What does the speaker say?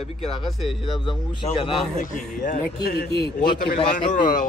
کې راغسې چې دا زموږ شي که نه؟ نه کېږي، کېږي. وته مېلمانه نور.